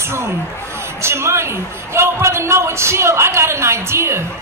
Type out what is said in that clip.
Room. Jumaani, yo, brother Noah, chill, I got an idea.